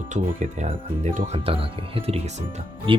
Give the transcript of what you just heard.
노트북에 대한 안내도 간단하게 해드리겠습니다.